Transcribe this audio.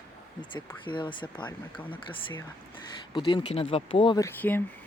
Дивіться, як похилилася пальма, яка вона красива. Будинки на два поверхи.